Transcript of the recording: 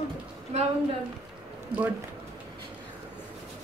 Ma'am, I'm done. Good.